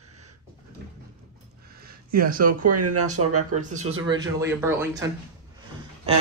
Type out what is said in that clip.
Yeah, so according to Nassau records, this was originally a Burlington.